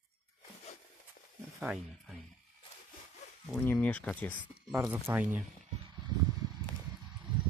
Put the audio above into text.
Fajnie, fajnie. Ogólnie mieszkać jest bardzo fajnie.